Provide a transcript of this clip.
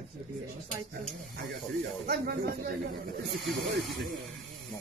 Is it a type of?